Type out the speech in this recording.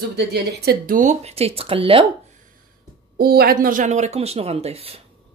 الزبدة ديالي حتى تذوب حتى يتقلاو، وعاد نرجع نوريكم شنو غنضيف.